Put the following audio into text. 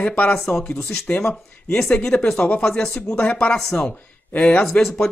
Reparação aqui do sistema e em seguida, pessoal, vou fazer a segunda reparação. Às vezes pode